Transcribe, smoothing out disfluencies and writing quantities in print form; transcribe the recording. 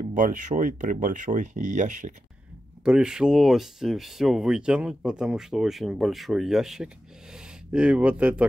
Большой-пребольшой ящик. Пришлось все вытянуть, потому что очень большой ящик. И вот эта